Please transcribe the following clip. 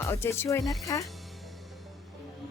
เอาใจช่วยนะคะ